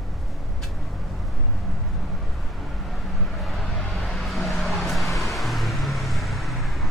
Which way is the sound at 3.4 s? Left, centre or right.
Centre.